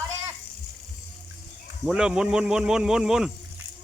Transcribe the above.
หมุนเร็วหมุนหมุนหมุนหมุนหมุนหมุน